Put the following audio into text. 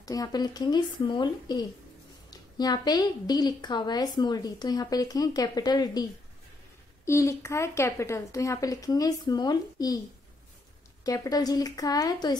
तो यहाँ पे लिखेंगे स्मॉल ए। यहाँ पे डी लिखा हुआ है स्मॉल डी, तो यहाँ पे लिखेंगे capital D. ई लिखा है कैपिटल, तो यहाँ पे लिखेंगे स्मॉल ई। कैपिटल जी लिखा है तो।